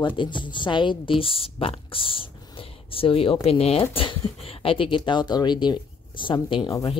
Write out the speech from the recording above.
What is inside this box? So we open it. I take it out already, something over here.